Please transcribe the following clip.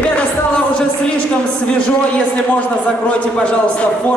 Ребята, стало уже слишком свежо. Если можно, закройте, пожалуйста, форточку.